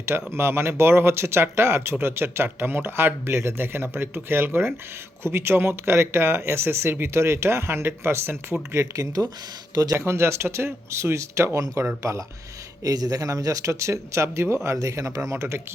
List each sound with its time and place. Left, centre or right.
0.3 s speech: right